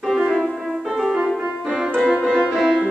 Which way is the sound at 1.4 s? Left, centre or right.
Right.